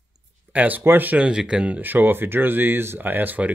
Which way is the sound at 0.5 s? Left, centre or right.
Right.